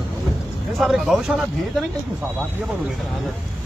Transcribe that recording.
नहीं साहब, गौशाला भेजना क्यों साहब? आप ये बोलो मेरे को।